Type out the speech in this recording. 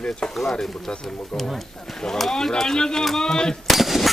Mieć okulary, bo czasem mogą kawałki wracać.